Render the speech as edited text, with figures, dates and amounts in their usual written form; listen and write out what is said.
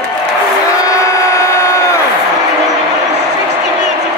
60 minutes of